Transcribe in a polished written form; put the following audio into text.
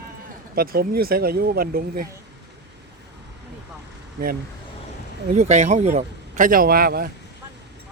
ประถมอยู่ไสก็อยู่บ้านดุงสิ แม่น อยู่ไกลเฮาอยู่ดอกเขาเจ้าว่า